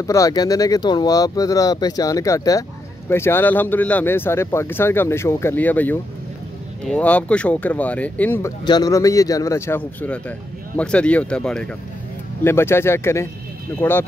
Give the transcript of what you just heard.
ਭਰਾ ਕਹਿੰਦੇ ਨੇ कि ਤੁਹਾਨੂੰ आप ज़रा पहचान घट है। पहचान अल्हम्दुलिल्लाह हमें सारे पाकिस्तान का हमने शौक कर लिया भाइयों, तो आपको शौक करवा रहे हैं। इन जानवरों में ये जानवर अच्छा खूबसूरत है, मकसद ये होता है बाड़े का। ले बच्चा चेक करें, नकोड़ा।